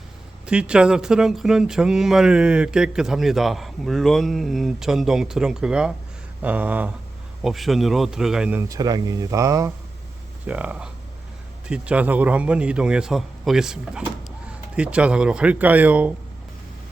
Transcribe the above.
뒷좌석 트렁크는 정말 깨끗합니다. 물론 전동 트렁크가 옵션으로 들어가 있는 차량입니다. 자, 뒷좌석으로 한번 이동해서 보겠습니다. 뒷좌석으로 갈까요?